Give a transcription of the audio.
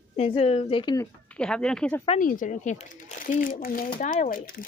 And so they can have it in case a friend needs it, in case they need it when they dilate.